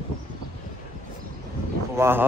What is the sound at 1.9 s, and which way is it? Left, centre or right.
Speech, centre.